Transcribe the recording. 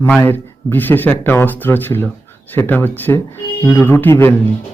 মায়ের বিশেষ একটা অস্ত্র ছিল, সেটা হচ্ছে রুটি বেলনি।